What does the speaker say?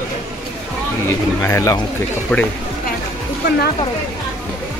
ये महिलाओं के कपड़े। ऊपर ना करो।